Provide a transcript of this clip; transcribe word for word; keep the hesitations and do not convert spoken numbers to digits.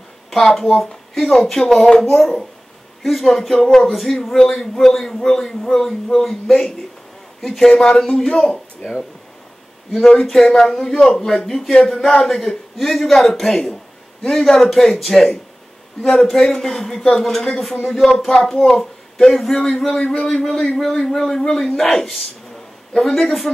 Pop off, he gonna kill the whole world. He's gonna kill the world because he really, really, really, really, really made it. He came out of New York. Yep. You know, he came out of New York. Like, you can't deny, nigga. Yeah, you gotta pay him. Yeah, you gotta pay Jay. You gotta pay them niggas because when a nigga from New York pop off, they really, really, really, really, really, really, really nice. If a nigga from